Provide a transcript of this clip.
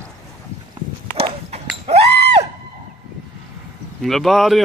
Lebario.